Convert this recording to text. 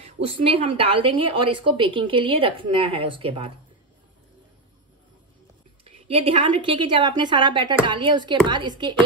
उसमें हम डाल देंगे और इसको बेकिंग के लिए रखना है। उसके बाद ये ध्यान रखिए कि जब आपने सारा बैटर डाल लिया उसके बाद इसके